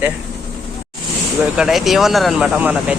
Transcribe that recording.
ఇగో ఇక్కడైతే ఏమన్నారు అనమాట మనకైతే.